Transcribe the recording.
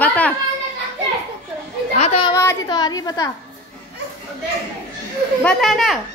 बता। हाँ तो आवाज ही तो आ रही है, बता बता ना।